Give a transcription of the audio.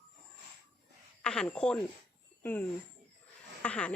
อาหารข้น อาหาร